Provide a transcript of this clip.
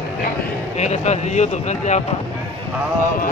Ini pas di YouTube nanti apa?